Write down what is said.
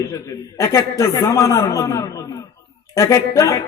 এক একটা জামানার নবী, এক একটা।